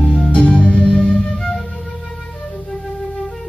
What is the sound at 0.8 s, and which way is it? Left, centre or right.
Music, left.